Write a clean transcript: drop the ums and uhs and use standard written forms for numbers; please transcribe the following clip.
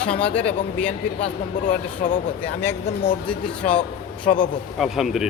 সমাজের এবং বিএনপির 5 নম্বর ওয়ার্ডের সভাপতি। আমি একজন মসজিদের সভাপতি। আলহামদুলিল্লাহ।